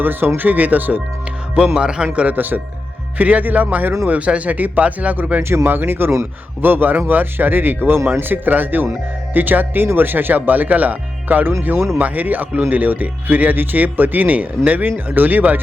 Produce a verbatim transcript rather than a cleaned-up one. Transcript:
संशय घेत असत व मारहाण करत असत. फिर्यादीला माहेरून व्यवसायासाठी पाच लाख रुपयांची मागणी करून व वारंवार शारीरिक व मानसिक त्रास देऊन तिच्या तीन वर्षाच्या बालकाला काढून घेऊन माहेरी आकलून दिले होते. फिर्यादीचे पतीने नवीन ढोली.